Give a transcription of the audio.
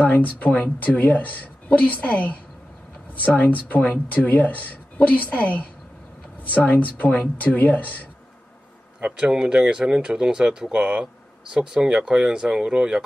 Signs point to yes. What do you say? Signs point to yes. What do you say? Signs point to yes. 앞장 문장에서는 조동사 do가 속성 약화 현상으로.